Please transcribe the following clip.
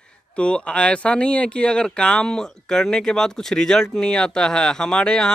तो ऐसा नहीं है कि अगर काम करने के बाद कुछ रिजल्ट नहीं आता है। हमारे यहाँ।